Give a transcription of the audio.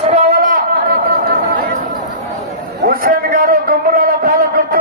హుస్సేన్ గారు గుమ్మరాల పాలకుర్తి.